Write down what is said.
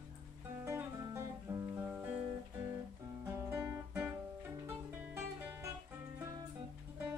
(no speech)